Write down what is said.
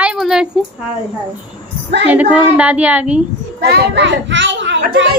हाय बोलो ऐसे। हाय हाय। ये देखो दादी आ गई। Bye bye. Hi hi.